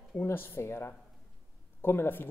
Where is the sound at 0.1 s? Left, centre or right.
Left.